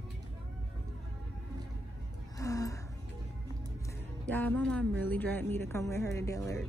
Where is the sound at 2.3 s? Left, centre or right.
Centre.